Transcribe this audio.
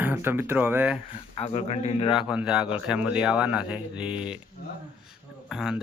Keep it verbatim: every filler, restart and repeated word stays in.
તો મિત્રો, હવે આગળ કન્ટિન્યુ રાખવાનું છે. આગળ ખેમલી આવવાના છે જે અંદર.